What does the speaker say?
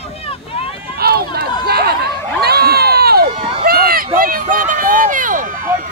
Oh my God! No! Run! Why you run behind him?